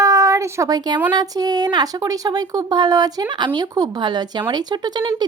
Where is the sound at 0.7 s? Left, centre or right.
Right.